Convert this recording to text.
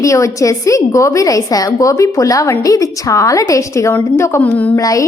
Video వచ్చేసి gobi rice, gobi pulao అండి. ఇది చాలా టేస్టీగా ఉంటుంది. ఒక